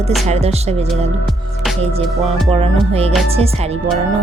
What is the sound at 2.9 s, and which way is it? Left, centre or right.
Music, centre.